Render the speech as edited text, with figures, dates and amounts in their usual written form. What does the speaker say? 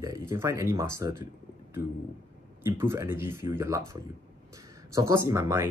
That you can find any master to improve energy field, your luck for you. So of course, in my mind,